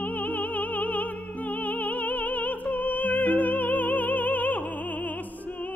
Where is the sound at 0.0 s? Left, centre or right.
Left.